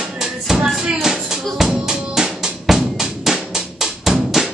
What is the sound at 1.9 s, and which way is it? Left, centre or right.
Drum, centre.